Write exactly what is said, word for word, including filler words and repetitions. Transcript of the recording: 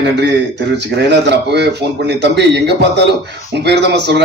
நன்றி தெரிவிச்சுக்கிறேன். ஏன்னா நான் அப்பவே ஃபோன் பண்ணி, தம்பி, எங்க பார்த்தாலும் உன் பேர் தான் சொல்றேன்.